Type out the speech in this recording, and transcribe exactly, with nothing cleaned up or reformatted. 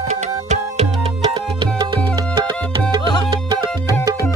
(no speech)